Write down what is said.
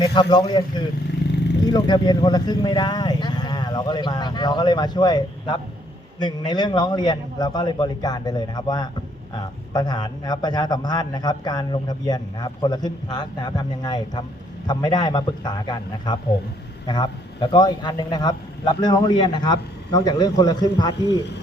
ในคำร้องเรียนคือ ที่ลงทะเบียนคนละครึ่งไม่ได้ เราก็เลยมาช่วยรับหนึ่งในเรื่องร้องเรียนเราก็เลยบริการไปเลยนะครับว่า ประสานนะครับประชาสัมพันธ์นะครับ การลงทะเบียนนะครับ คนละครึ่ง plus นะครับทำยังไงทำไม่ได้มาปรึกษากันนะครับผมนะครับ แล้วก็อีกอันหนึงนะครับ รับเรื่องร้องเรียนนะครับ นอกจากเรื่องคนละครึ่ง plus ที่